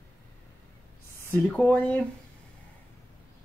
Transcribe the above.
Silicone.